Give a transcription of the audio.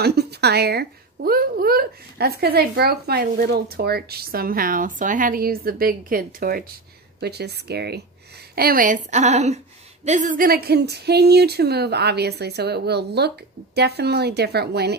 On fire. Woo, woo. That's because I broke my little torch somehow. So I had to use the big kid torch, which is scary. Anyways, this is going to continue to move, obviously, so it will look definitely different when